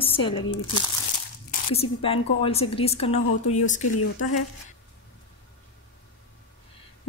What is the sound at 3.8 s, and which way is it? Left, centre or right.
Speech, left.